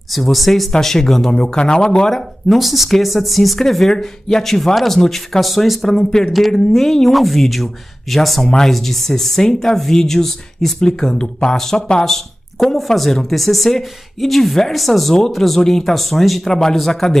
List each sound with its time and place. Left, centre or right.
0.1 s speech: centre
2.0 s speech: centre
8.5 s speech: centre